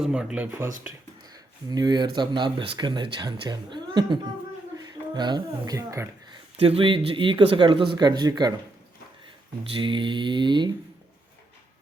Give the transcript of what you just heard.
म्हटलं first new इयरचा आपण अभ्यास करणार छान छान. हां, घे, काढ ते. तू ई कसं काढलं तसं काढ. जी काढ, जी.